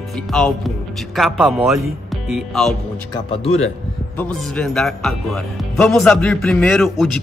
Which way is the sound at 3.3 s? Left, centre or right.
Centre.